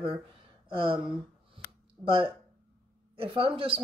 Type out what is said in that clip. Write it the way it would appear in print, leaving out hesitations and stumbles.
But if I'm just